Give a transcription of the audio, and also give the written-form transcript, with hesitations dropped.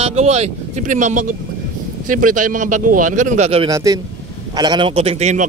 Ginagawa eh. Siyempre tayo mga baguhan, ganun gagawin natin. Alam ka naman kuting-tingin mo.